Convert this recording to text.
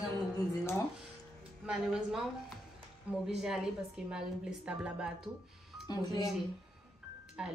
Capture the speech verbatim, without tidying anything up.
Mo pou m di non? Malerezman, m oblije ale paske mari m vle stab laba tou. M oblije.